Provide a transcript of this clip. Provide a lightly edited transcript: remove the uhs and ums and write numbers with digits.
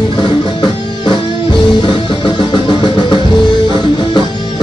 (no speech)